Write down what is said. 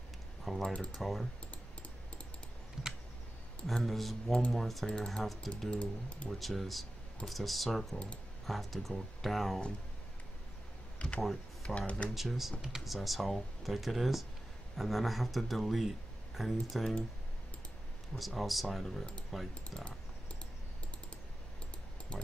A lighter color. And there's one more thing I have to do, which is with this circle, I have to go down 0.5 inches because that's how thick it is. And then I have to delete anything was outside of it, like that.